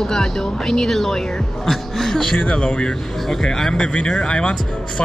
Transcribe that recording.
Abogado. I need a lawyer. She need a lawyer. Okay, I'm the winner. I want.